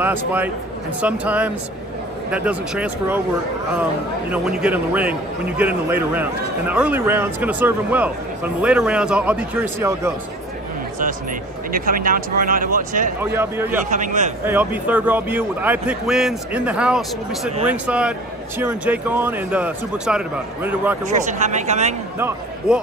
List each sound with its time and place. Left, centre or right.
1.0 s a man's voice: centre
4.3 s a man's voice: centre
11.7 s speech: right
13.2 s speech: centre
13.8 s speech: right
14.4 s a man's voice: centre
21.0 s speech: right